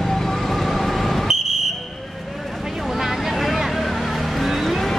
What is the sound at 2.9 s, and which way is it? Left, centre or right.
Vehicle, centre.